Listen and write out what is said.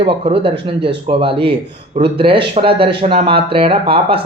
ఒక్కరూ దర్శనం చేసుకోవాలి. రుద్రేశ్వర దర్శన మాత్రేణ పాప.